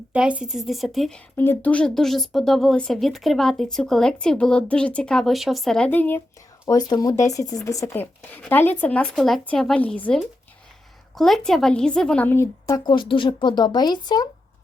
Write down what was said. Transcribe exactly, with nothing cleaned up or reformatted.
десять із десяти. Мені дуже-дуже сподобалося відкривати цю колекцію. Було дуже цікаво, що всередині. Ось тому десять із десяти. Далі це в нас колекція валізи. Колекція валізи, вона мені також дуже подобається.